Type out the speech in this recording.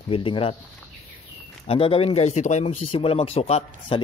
Welding rod. Ang gagawin guys, dito kayo magsisimula magsukat sa